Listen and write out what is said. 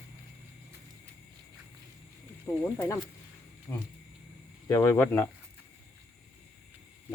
ตูนไปนำ เดี๋ยวไว้วัดนะ